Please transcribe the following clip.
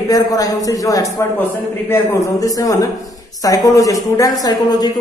Prepare କରାହେଉଛି, ଯେଉଁ expert question prepare କରୁଛନ୍ତି, ସେମାନେ ସାଇକୋଲୋଜି, ଷ୍ଟୁଡେଣ୍ଟ ସାଇକୋଲୋଜିକୁ।